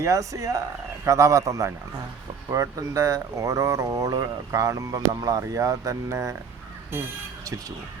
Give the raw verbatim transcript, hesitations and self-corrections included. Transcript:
ക്രിയാശീല കഥാപാത്രം തന്നെയാണ്. പപ്പുവേട്ടന്റെ ഓരോ റോള് കാണുമ്പം നമ്മളറിയാതെ തന്നെ ചിരിച്ചു പോകും.